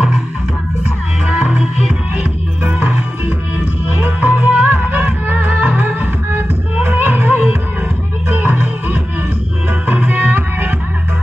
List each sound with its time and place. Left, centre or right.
1.2 s music: right
4.0 s music: right